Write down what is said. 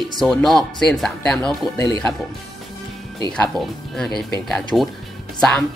โซนนอกเส้น 3 แต้มแล้วก็กดได้เลยครับผม นี่ครับผมก็จะเป็นการชูต3